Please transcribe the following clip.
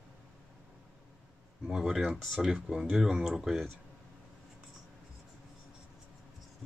Мой вариант с оливковым деревом на рукояти.